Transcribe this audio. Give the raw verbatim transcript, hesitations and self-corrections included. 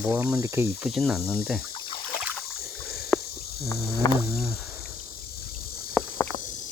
뭐 하면 이렇게 이쁘진 않는데. 아.